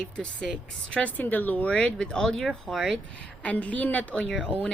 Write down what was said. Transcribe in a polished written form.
To 6. Trust in the Lord with all your heart and lean not on your own.